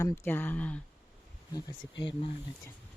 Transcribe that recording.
จ้า มันก็สิแพร่มาแล้วจ้ะ